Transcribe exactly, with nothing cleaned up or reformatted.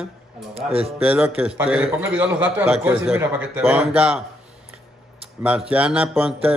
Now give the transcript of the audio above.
Espero que esté. Para que le ponga el video a los gatos y a los coches, mira, para que te ponga. Marciana, ponte.